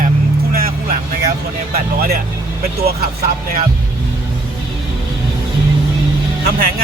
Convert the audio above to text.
มคู่หน้าคู่หลังนะครับ ส่วน M800 เนี่ยเป็นตัวขับ sub นะครับ ทำแผง